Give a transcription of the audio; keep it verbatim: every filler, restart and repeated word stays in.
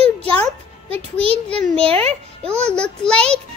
You jump between the mirror, it will look like